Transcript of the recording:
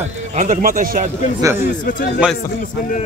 عندك مطيشه. الله يسخر. بالنسبة.